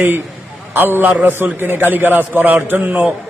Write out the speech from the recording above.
আল্লাহর রসুলকে নিয়ে গালিগালাজ করার জন্য।